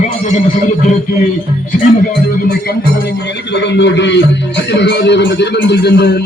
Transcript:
മഹാദേവന്റെ സവിധത്തിലെത്തി ശ്രീ മഹാദേവനെ കണ്ടുവണങ്ങി അനുഗ്രഹം നേടി ശ്രീ മഹാദേവന്റെ തിരുമുമ്പിൽ നിന്ന്.